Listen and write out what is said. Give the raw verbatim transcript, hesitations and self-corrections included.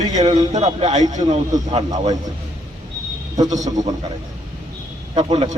गेल्यानंतर आपल्या आईचं नावाचं झाड लावायचं, त्याचं संगोपन करायचं, हे आपण लक्षात.